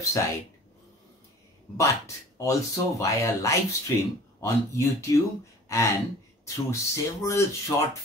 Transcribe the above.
Website, but also via live stream on YouTube and through several short